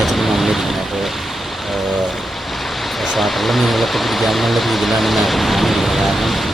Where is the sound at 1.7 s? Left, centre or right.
Centre.